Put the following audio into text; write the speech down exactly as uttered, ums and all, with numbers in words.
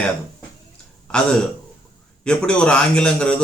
அது எப்படி ஒரு ஆங்கிலங்கிறது.